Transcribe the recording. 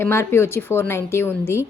MRP వచ్చి 490 ఉంది.